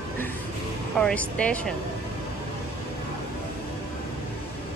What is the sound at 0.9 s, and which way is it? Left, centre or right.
Speech, centre.